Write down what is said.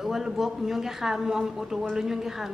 Wala boog ñoo ngi xaar mu am oto, wala ñoo ngi xaar.